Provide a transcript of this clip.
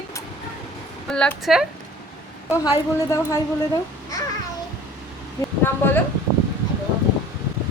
কেমন লাগছে? ও হাই বলে দাও, হাই বলে দাও। নাম বলো।